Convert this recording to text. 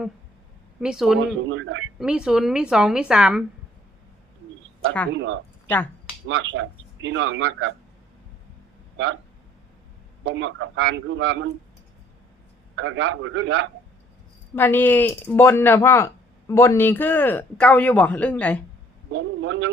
มี 0 มี 0 มี 2 มี 3 ตัด ค่ะ ศูนย์ออก จ้ะ มักกับพี่น้องมักกับตัด บ่มักกับผ่าน คือว่ามันขยับก็คือดับ บัดนี้บนเนอะพ่อ บนนี่คือเก่าอยู่บ่ เรื่องใด บนยัง